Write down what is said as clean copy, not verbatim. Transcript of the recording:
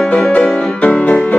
(no speech)